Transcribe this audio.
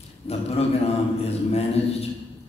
The program is managed.